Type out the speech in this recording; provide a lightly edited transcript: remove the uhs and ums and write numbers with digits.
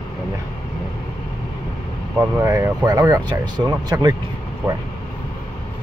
Em nhé. Con này khỏe lắm anh ạ, chạy sướng lắm, chắc lịch, khỏe.